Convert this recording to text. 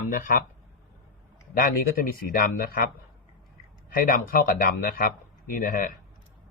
นะครับ ด้านนี้ก็จะมีสีดำนะครับ ให้ดำเข้ากับดำนะครับ นี่นะฮะ